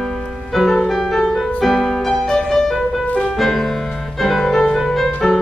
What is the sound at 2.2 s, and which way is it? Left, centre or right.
Music, centre.